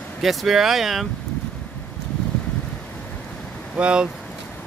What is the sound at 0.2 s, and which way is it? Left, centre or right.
Speech, centre.